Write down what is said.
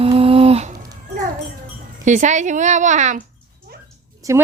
สิใช่สิเมื่อบ่หาม สิเมื่อ